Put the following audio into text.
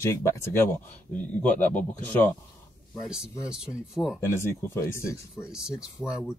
Jake back together. You got that, Baba Kashar? Right, this is verse 24. In Ezekiel 36. Ezekiel 36. For I will